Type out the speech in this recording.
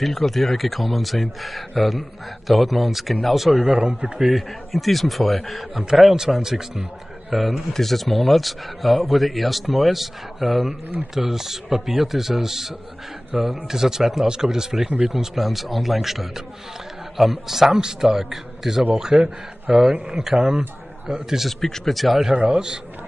Zielquartiere gekommen sind, da hat man uns genauso überrumpelt wie in diesem Fall. Am 23. Dieses Monats wurde erstmals das Papier dieser zweiten Ausgabe des Flächenwidmungsplans online gestellt. Am Samstag dieser Woche kam dieses Big Spezial heraus.